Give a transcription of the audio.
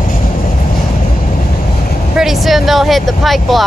Pretty soon they'll hit the pike block.